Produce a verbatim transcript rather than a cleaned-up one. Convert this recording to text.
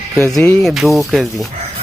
KG দু KG.